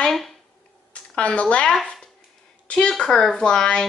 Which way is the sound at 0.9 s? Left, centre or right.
Left.